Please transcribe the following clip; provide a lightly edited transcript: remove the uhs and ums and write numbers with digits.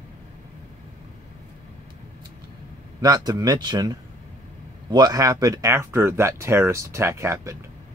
Not to mention what happened after that terrorist attack happened.